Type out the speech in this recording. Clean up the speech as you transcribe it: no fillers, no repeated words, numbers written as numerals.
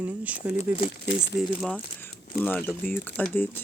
Şöyle bebek bezleri var. Bunlar da büyük adet.